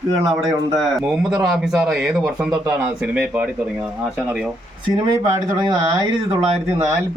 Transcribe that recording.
അവിടെയുണ്ട്. മുഹമ്മദ് റാഫി സാറ് ഏത് വർഷം തൊട്ടാണ് സിനിമയെ പാടി തുടങ്ങിയത്? ആശാൻ അറിയോ? സിനിമയിൽ പാടി തുടങ്ങിയത് 1940.